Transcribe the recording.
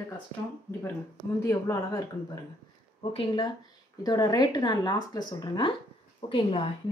கஷ்டம். இங்கே பாருங்கள், முந்தி எவ்வளோ அழகாக இருக்குன்னு பாருங்கள். ஓகேங்களா? இதோட ரேட்டு நான் லாஸ்ட்டில் சொல்கிறேங்க. ஓகேங்களா?